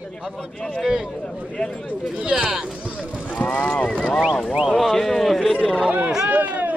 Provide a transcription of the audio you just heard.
Acum ciuște. Ia! Au, wow, wow, ce...